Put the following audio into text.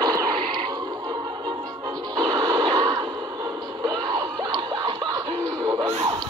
Although.